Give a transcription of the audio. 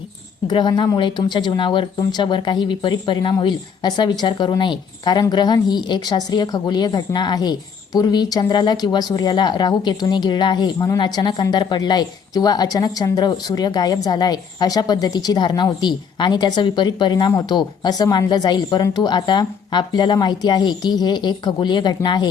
ग्रहणामुळे तुमच्या जीवनावर, तुमच्यावर काही विपरीत परिणाम होईल असा विचार करू नये, कारण ग्रहण ही एक शास्त्रीय खगोलीय घटना आहे. पूर्वी चंद्राला किंवा सूर्याला राहू केतूने गिळला आहे म्हणून अचानक अंधार पडलाय किंवा अचानक चंद्र सूर्य गायब झालाय अशा पद्धतीची धारणा होती आणि त्याचा विपरीत परिणाम होतो असं मानलं जाईल. परंतु आता आपल्याला माहिती आहे की हे एक खगोलीय घटना आहे.